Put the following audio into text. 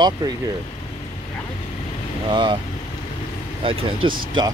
Right here. I can't, just scuff.